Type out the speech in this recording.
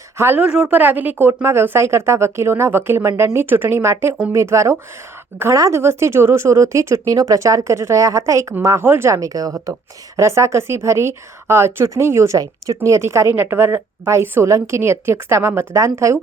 Halol road પર આવેલી કોર્ટમાં વ્યવસાય કરતા વકીલોના વકીલ મંડળની ચૂંટણી માટે ઉમેદવારો ઘણા દિવસથી જોરોશોરોથી ચૂંટણીનો પ્રચાર કરી રહ્યા હતા. એક માહોલ જામી ગયો હતો. રસાકસીભરી ચૂંટણી યોજાઈ. ચૂંટણી અધિકારી નટવરભાઈ સોલંકીની અધ્યક્ષતામાં મતદાન થયું.